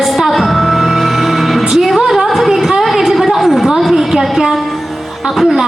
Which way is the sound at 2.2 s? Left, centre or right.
Centre.